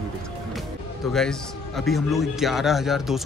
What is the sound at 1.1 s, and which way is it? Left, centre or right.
Speech, centre.